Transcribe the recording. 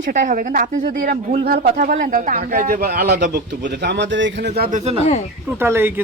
সেটাই হবে, কিন্তু আপনি যদি এরকম ভুলভাল কথা বলেন তাহলে তো আমরা ঢাকায় যে আলাদা বক্তব্য দিচ্ছে, আমাদের এখানে যা দিচ্ছে না টোটাল এই।